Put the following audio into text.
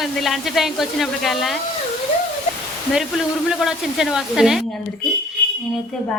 ఉంది లంచ్ టైంకి వచ్చినప్పటికల్లా మెరుపులు ఉరుములు కూడా చిన్న చిన్న వస్తున్నాయి. అందరికీ నేనైతే.